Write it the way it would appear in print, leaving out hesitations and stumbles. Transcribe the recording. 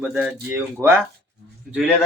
બધા જે ઊંઘવા જોઈ લે.